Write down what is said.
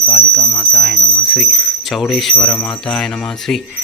కాళికా మాతాయ నమ, శ్రీ చౌడేశ్వర మాతాయ నమ, శ్రీ.